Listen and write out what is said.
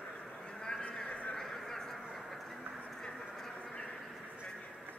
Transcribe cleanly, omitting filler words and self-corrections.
Не на нее, а за собой. Подтяни.